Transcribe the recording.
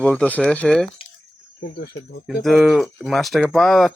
বলতেছে সে, কিন্তু মাছটাকে পাওয়া।